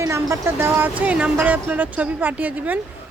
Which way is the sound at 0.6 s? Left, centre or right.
Right.